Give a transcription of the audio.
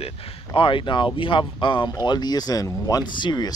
All right, now we have all these in one series.